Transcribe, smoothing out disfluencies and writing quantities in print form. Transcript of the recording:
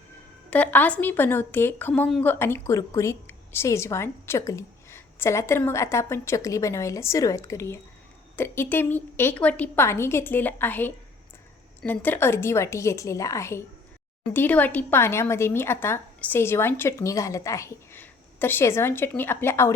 तर आज मी बनवते खमंग आणि कुरकुरीत शेजवान चकली. चला तर मग आता आपण चकली बनवायला सुरुवात करूया. तर इथे मी एक वाटी पाणी घेतलेलं आहे, नंतर अर्धी वाटी घेतलेला आहे. 1.5 वाटी पाण्यामध्ये मी आता शेजवान चटणी घालत आहे. तर शेजवान चटणी आपल्या आवडी.